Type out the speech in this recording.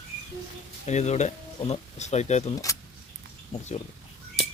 ഇനി ഇതിലൂടെ ഒന്ന് സ്ട്രൈറ്റായിട്ടൊന്ന് മുറിച്ച് കൊടുക്കും.